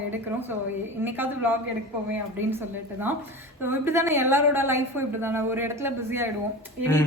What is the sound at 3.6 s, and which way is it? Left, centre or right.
A woman's voice, centre.